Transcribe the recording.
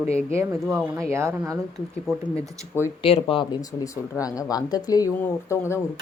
Game எதுவாகும்னா யாருனாலும் தூக்கி போட்டு மிதித்து போயிட்டே இருப்பா அப்படின்னு சொல்லி சொல்கிறாங்க. வந்ததுலேயே இவங்க ஒருத்தவங்க தான்.